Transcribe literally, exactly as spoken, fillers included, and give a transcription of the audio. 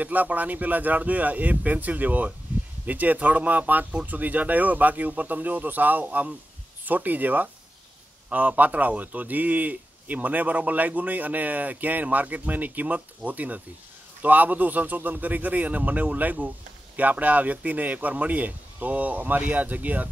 જેટલા પણ આની પહેલાં ઝાડ જોયા એ પેન્સિલ જેવા હોય, નીચે થડમાં પાંચ ફૂટ સુધી જાડાઈ હોય, બાકી ઉપર તમે જુઓ તો સાવ આમ સોટી જેવા પાતળા હોય. તો જી એ મને બરાબર લાગ્યું નહીં અને ક્યાંય માર્કેટમાં એની કિંમત હોતી નથી. તો આ બધું સંશોધન કરી કરી અને મને એવું લાગ્યું કે આપણે આ વ્યક્તિને એકવાર મળીએ. તો અમારી આ જગ્યા.